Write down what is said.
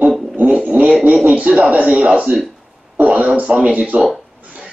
你知道，但是你老是不往那方面去做。